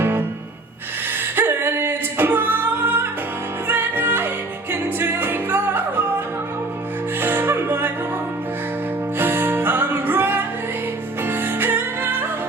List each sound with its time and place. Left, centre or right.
1.4 s singing: right
3.7 s music: right
9.1 s music: right